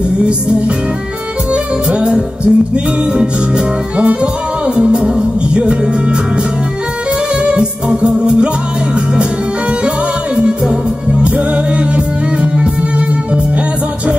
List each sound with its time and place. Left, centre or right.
1.5 s music: right
7.4 s music: right
10.3 s music: right
11.2 s music: right